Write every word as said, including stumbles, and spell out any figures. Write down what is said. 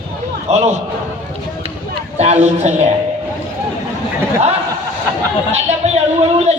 Hello. ચાલુ જ છે લે. હા, એટલે ભાઈ, હળવું હળવું.